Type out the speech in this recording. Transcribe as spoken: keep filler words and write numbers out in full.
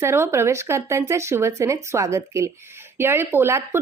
सर्व प्रवेशकर्त्यांचे शिवसेनेत स्वागत केले. यावेळी पोलादपूर.